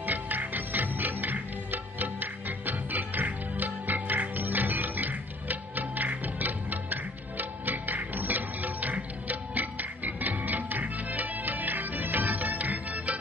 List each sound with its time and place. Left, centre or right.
0.0 s music: right